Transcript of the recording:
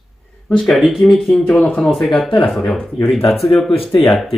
もしくは力み緊張の可能性があったら、それをより脱力してやって